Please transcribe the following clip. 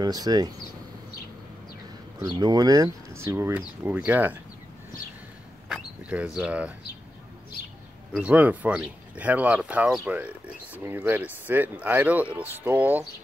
Gonna see. Put a new one in and see what we got. Because it was running funny. It had a lot of power, but when you let it sit and idle, it'll stall.